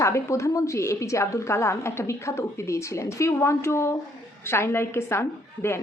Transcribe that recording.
সাবেক প্রধানমন্ত্রী এপিজে আব্দুল কালাম একটা বিখ্যাত উক্তি দিয়েছিলেন, "If you want to shine like a sun, then